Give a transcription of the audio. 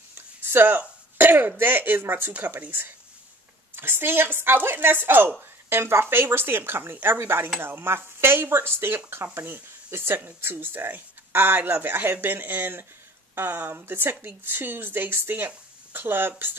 So that is my two companies. Stamps, I wouldn't necessarily, oh, and my favorite stamp company, everybody know, my favorite stamp company is Technique Tuesday. I love it. I have been in the Technique Tuesday Stamp Club.